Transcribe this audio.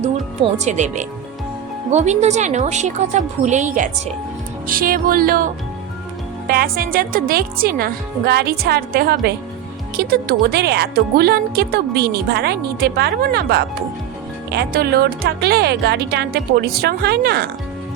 দূর পৌঁছে দেবে। গোবিন্দ যেন সে কথা ভুলেই গেছে। সে বলল, প্যাসেঞ্জার তো দেখছি না, গাড়ি ছাড়তে হবে। কিন্তু তোদের এতগুলনকে তো বিনি ভাড়ায় নিতে পারবো না বাপু। এত লোড থাকলে গাড়ি টানতে পরিশ্রম হয় না।